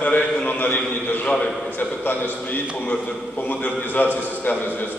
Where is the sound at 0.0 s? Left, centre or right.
Left.